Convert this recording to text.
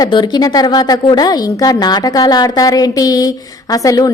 దొరికిన తర్వాత కూడా ఇంకా నాటకాలు ఆడతారేంటి? అసలు?